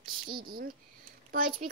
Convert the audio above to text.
cheating, but it's